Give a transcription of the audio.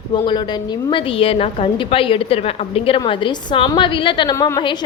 உங்களோட நிம்மதியை நான் கண்டிப்பாக எடுத்துருவேன் அப்படிங்கிற மாதிரி செம்ம வில்லத்தனமாக மகேஷ்.